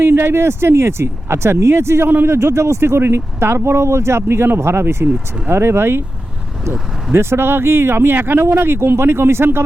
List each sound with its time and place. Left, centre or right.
0.0 s speech: right
8.4 s speech: right